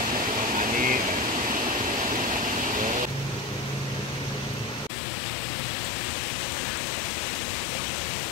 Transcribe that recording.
Ani.